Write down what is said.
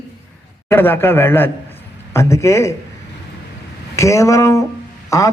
ఇక్కడ దాకా వెళ్ళాలి. అందుకే కేవలం.